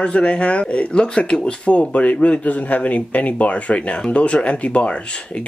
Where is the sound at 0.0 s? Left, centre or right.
Left.